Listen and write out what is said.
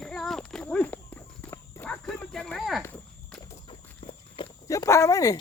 อุ้ย ปลาขึ้นมาจากไหนอะ เจอปลาไหมนี่?